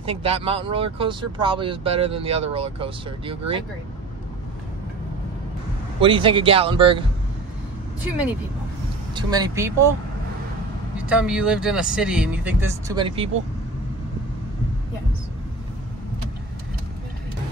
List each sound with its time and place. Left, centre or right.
0.0 s speech: centre
5.9 s speech: centre
9.1 s speech: centre
11.0 s speech: centre